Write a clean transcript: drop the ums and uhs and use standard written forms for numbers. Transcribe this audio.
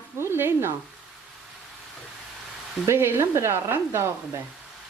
Bû lê na. Bihêlin bira rind dax be.